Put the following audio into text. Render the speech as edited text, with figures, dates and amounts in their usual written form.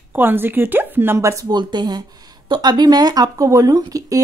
Consecutive numbers बोलते हैं। तो अभी मैं आपको बोलूं कि